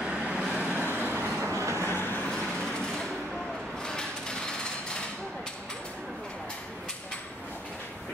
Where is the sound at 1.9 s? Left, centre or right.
Left.